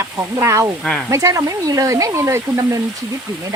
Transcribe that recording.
ของเรา ไม่ใช่เราไม่มีเลยไม่มีเลยคุณดำเนินชีวิตอยู่ไม่ได้